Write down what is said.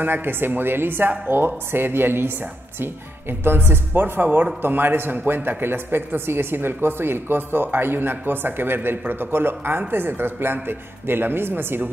Que se hemodializa o se dializa, ¿sí? Entonces, por favor, tomar eso en cuenta, que el aspecto sigue siendo el costo y el costo hay una cosa que ver del protocolo antes del trasplante, de la misma cirugía.